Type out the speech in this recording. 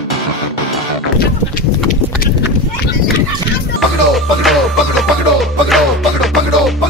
पकड़ो पकड़ो पकड़ो पकड़ो पकड़ो पकड़ो पकड़ो।